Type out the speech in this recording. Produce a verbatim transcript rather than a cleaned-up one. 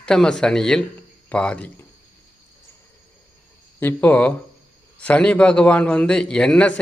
அஷ்டம சனியில் பாதி. இப்போது சனி பகவான் வந்து என்ன.